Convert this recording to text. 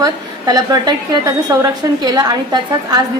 त्याला प्रोटेक्ट केलं, त्याचं संरक्षण केलं आणि त्याचाच आज.